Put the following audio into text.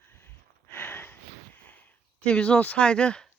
Temiz olsaydı.